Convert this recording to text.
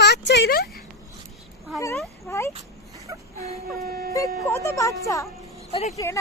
বাচ্চা এরা ভাই, কত বাচ্চা। এটা ট্রেন।